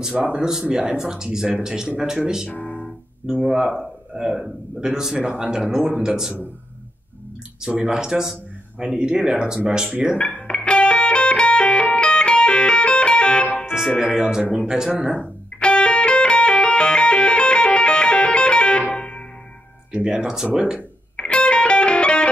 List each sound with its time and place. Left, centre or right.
0.4 s speech: centre
2.5 s music: left
3.4 s speech: centre
7.6 s speech: centre
10.1 s music: left
13.9 s speech: centre
15.0 s speech: right
15.6 s music: left
19.9 s speech: right
20.2 s speech: centre
21.2 s music: left